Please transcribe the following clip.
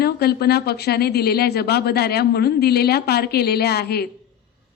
कल्पना पक्षाने दिलेल्या जबाबदाऱ्या म्हणून दिलेल्या पार केलेल्या आहेत.